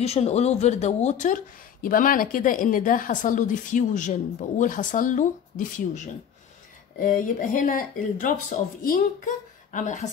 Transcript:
All over the water، يبقى معنى كده ان ده حصل له diffusion، بقول حصل له diffusion. يبقى هنا ال drops of ink.